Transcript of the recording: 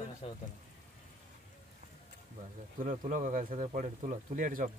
সমস্যা হতো না। বাস, বাস, তুলো তুলো কাকা, সেটা পরে তুলো, তুলি একটা চপ।